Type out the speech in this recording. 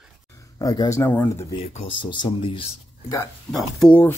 All right, guys, now we're under the vehicle. So some of these, I got about 4